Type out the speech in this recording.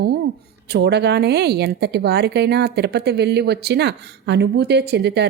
చూడగానే ఎంతటి వారికైనా తిరుపతి వెళ్ళి వచ్చిన అనుభూతే చెందుతారు.